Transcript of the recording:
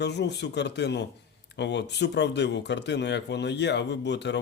Покажу всю картину, от, всю правдиву картину, як воно є, а ви будете.